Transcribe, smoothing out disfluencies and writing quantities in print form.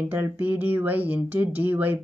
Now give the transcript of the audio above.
Integral pdy into dy.